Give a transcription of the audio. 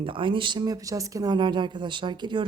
Aynı işlemi yapacağız kenarlarda arkadaşlar. Geliyorum.